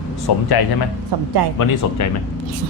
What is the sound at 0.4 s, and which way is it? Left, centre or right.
Speech, left.